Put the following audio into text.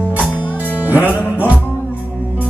And a barroom.